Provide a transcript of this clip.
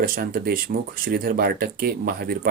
Prashant Deshmukh, Shridhar Bartakke, Mahavir.